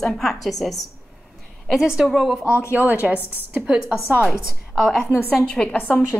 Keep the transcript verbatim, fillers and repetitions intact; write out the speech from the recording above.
And practices. It is the role of archaeologists to put aside our ethnocentric assumptions.